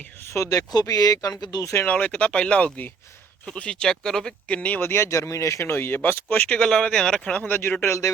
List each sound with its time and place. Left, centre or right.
0.3 s speech: left
1.9 s speech: left
4.4 s speech: left
4.8 s speech: left
5.0 s speech: left
5.6 s speech: left
6.6 s speech: centre
7.3 s speech: left